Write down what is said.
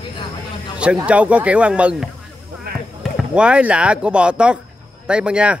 Sừng trâu có kiểu ăn mừng quái lạ của bò tót Tây Ban Nha.